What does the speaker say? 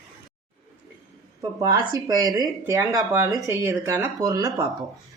இப்போ பாசிப்பயிறு தேங்காய் பால் செய்யறதுக்கான பொருளை பார்ப்போம்.